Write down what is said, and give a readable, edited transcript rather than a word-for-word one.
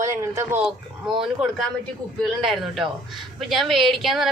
അതുപോലെ ഇങ്ങനത്തെ മോന് കൊടുക്കാൻ പറ്റിയ കുപ്പികളുണ്ടായിരുന്നു കേട്ടോ. അപ്പോൾ ഞാൻ മേടിക്കാന്ന്.